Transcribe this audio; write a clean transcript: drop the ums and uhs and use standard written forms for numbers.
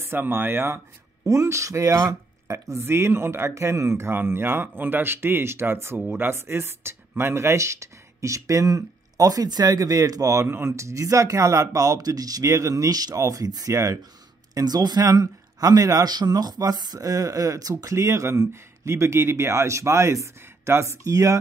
Westermeyer unschwer sehen und erkennen kann, ja, und da stehe ich dazu. Das ist mein Recht. Ich bin offiziell gewählt worden und dieser Kerl hat behauptet, ich wäre nicht offiziell. Insofern haben wir da schon noch was zu klären, liebe GDBA. Ich weiß, dass ihr